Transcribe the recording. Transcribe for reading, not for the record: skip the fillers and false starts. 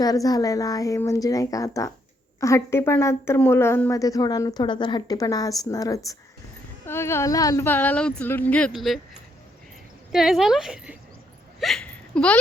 झालेला आहे. म्हणजे नाही का, आता हट्टीपणा तर मुलांमध्ये थोडा ना थोडा तर हट्टीपणा असणारच. बघा, लहान बाळाला उचलून घेतले. काय झालं? बोल.